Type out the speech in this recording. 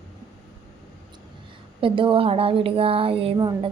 పెద్ద హడావిడిగా ఏమి ఉండదు.